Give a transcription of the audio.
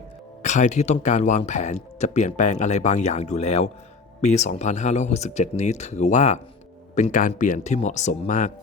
ใครที่ต้องการวางแผนจะเปลี่ยนแปลงอะไรบางอย่างอยู่แล้ว ปี 2567 นี้ถือว่าเป็นการเปลี่ยนที่เหมาะสมมาก